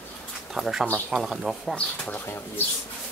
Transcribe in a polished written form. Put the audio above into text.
它这上面画了很多画，都是很有意思。